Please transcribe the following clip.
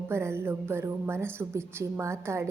ಒಬ್ಬರಲ್ಲೊಬ್ಬರು ಮನಸ್ಸು ಬಿಚ್ಚಿ ಮಾತಾಡಿ.